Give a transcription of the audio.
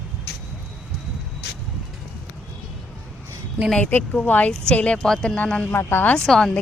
నేనైతే ఎక్కువ వాయిస్ చేయలేకపోతున్నాను అనమాట. సో అందుకే.